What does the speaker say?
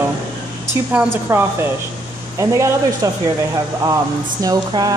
2 pounds of crawfish. And they got other stuff here. They have snow crab.